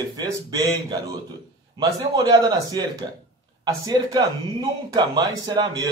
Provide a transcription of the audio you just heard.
Fez bem, garoto. Mas dê uma olhada na cerca. A cerca nunca mais será a mesma.